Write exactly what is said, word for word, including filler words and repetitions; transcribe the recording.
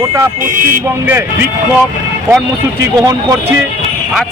গোটা পশ্চিমবঙ্গে বিক্ষোভ কর্মসূচি গ্রহণ করছি। আজ।